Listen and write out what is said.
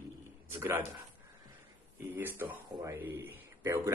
zgrada. I isto ovaj Beograd.